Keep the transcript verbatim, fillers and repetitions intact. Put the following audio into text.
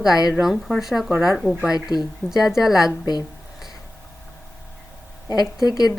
গায়ের রং ফর্সা করার উপায়টি। যা যা লাগবে: এক থেকে।